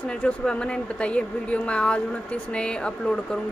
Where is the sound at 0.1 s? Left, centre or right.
Centre.